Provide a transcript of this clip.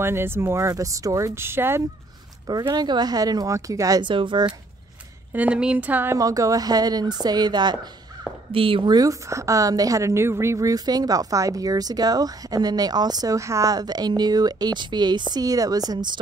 One is more of a storage shed, but we're gonna go ahead and walk you guys over. And in the meantime, I'll go ahead and say that the roof, they had a new re-roofing about 5 years ago, and then they also have a new HVAC that was installed.